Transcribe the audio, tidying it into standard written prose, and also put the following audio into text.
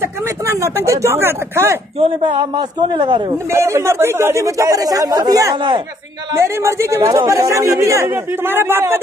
चक्कर में इतना नौटंकी क्यों कर रखा है? क्यों नहीं भाई, आप मास्क क्यों नहीं लगा रहे हो? मेरी मर्जी, क्योंकि मुझको परेशानी होती है। मेरी मर्जी की मुझको परेशानी होती है। तुम्हारे बाप का।